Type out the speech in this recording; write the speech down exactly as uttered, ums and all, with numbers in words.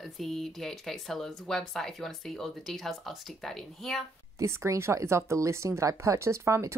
The D H Gate seller's website. If you want to see all the details, I'll stick that in here. This screenshot is of the listing that I purchased from. It took